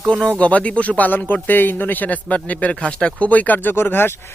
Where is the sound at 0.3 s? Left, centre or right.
Left.